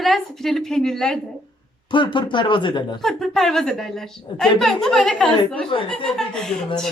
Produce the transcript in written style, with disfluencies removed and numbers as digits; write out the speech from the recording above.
Spireli peynirler de Pır pır pervaz ederler. Pır pır pervaz ederler. Yani bu böyle kalsın. Evet, bu böyle. Tebrik ediyorum.